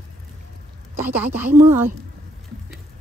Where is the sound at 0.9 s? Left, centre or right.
Centre.